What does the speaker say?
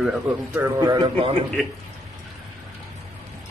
That little turtle right up on him.